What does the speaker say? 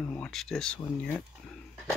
Watched this one yet.